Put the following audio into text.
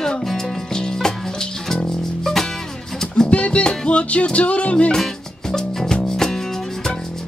Baby, what you do to me?